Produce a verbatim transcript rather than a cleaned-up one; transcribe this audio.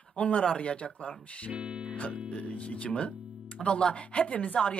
Onlar arayacaklarmış. Kimi? Vallahi hepimizi arayacaklar.